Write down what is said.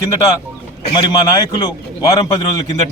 కిందట మరి మా నాయకులు వారం 10 రోజుల కిందట.